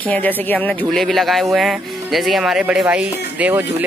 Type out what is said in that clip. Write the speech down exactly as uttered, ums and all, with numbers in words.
हैं, जैसे कि हमने झूले भी लगाए हुए हैं, जैसे कि हमारे बड़े भाई देखो झूले।